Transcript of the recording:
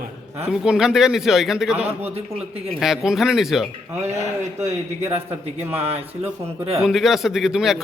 তুমি কোনখান থেকে নিছো? এখান থেকে তো? আমার বদির পোলের থেকে। হ্যাঁ, কোনখানে নিছো? আমার এই তো এইদিকে রাস্তার দিকে মা ছিল ফোন করে। কোন দিকে রাস্তার দিকে তুমি?